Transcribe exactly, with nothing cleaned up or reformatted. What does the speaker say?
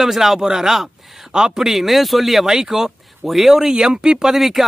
முதலமைச்சர் ஆக போறாரா அப்படின்னு சொல்லிய வைகோ ஒரே ஒரு எம்பி பதவிக்கு.